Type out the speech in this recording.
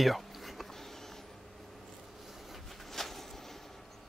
Io.